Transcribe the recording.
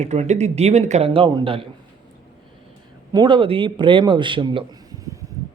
అటువంటిది దీవెనకరంగా ఉండాలి. మూడవది ప్రేమ విషయంలో.